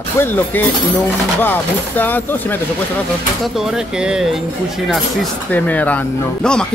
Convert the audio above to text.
Quello che non va buttato si mette su questo trasportatore che in cucina sistemeranno. No, ma che